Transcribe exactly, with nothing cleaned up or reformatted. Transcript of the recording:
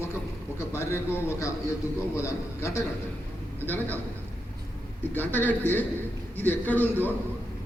ఒక ఒక బర్రెకో ఒక ఎద్దుకో ఓ దానికి గంట కడతారు, అంతేనా కాదు? ఈ గంట కడితే ఇది ఎక్కడుందో.